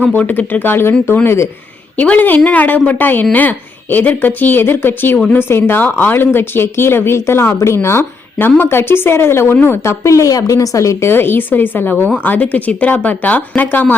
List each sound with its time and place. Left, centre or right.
0.0 s a woman's voice: centre
2.0 s a woman's voice: centre; by 11.1 s left
11.1 s a woman's voice: left